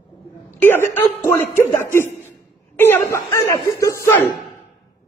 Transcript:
Il y avait un collectif d'artistes. Il n'y avait pas un artiste seul.